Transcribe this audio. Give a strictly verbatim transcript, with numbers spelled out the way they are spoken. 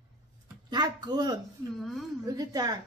That's good. Mm. Look at that.